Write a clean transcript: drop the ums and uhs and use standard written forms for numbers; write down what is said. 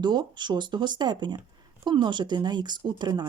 До шостого степеня, помножити на х у 13.